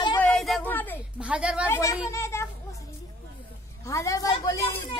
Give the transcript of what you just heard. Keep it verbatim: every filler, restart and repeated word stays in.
এই দেখুন, হাজারবার বলি, হাজারবার বলি।